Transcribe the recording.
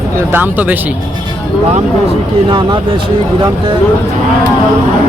কিন্তু দাম তো বেশি। দাম বেশি কি না না বেশি গ্রামতে।